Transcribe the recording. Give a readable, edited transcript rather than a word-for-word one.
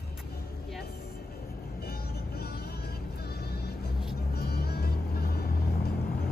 Yes.